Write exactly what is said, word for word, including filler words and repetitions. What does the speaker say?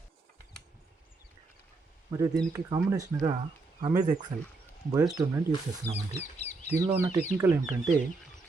మరియు దీనికి కాంబినేషన్గా amaze XL biostimulant use చేస్తున్నామండి. దీనిలో ఉన్న టెక్నికల్ ఏమిటంటే.